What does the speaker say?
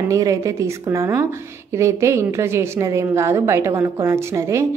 పన్నీర్ అయితే తీసుకున్నాను. ఇదైతే ఇంట్లో చేసినదేం కాదు, బయట కొనుక్కొని వచ్చినదే.